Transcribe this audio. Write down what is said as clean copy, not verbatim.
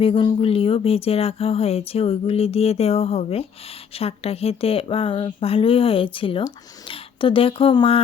বেগুনগুলিও ভেজে রাখা হয়েছে, ওইগুলি দিয়ে দেওয়া হবে। শাকটা খেতে ভালোই হয়েছিল। তো দেখো মা।